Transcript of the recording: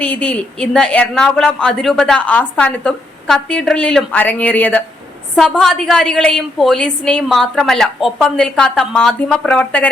രീതിയിൽ ഇന്ന് എറണാകുളം അതിരൂപത ആസ്ഥാനത്തും കത്തീഡ്രലിലും അരങ്ങേറിയത്. സഭാധികാരികളെയും പോലീസിനെയും മാത്രമല്ല, ഒപ്പം നിൽക്കാത്ത മാധ്യമപ്രവർത്തകരെ.